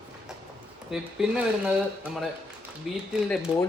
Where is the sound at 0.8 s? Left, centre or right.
Centre.